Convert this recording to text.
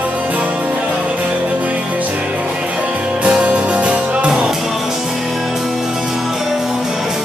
No, you can really see me there. So.